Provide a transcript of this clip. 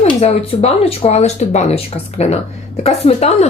За оцю баночку, але ж тут баночка скляна. Така сметана.